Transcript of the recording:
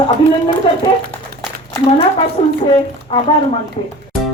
अभिनंदन करते, मनापासून से आभार मानते.